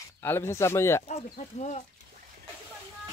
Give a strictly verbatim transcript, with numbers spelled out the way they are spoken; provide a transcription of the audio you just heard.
Ale bisa sama ya.